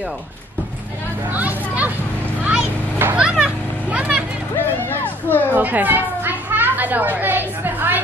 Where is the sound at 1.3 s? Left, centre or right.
Right.